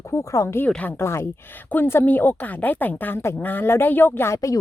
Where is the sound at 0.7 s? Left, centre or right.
Centre.